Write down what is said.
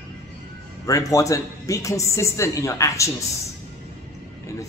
Very important, be consistent in your actions. In the